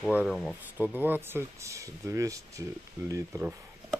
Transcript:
Аквариумов 120-200 литров.